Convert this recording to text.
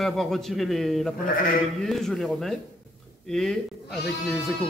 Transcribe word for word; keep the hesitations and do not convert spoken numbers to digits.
Avoir retiré les, la première fois les béliers, je les remets et avec les échographies.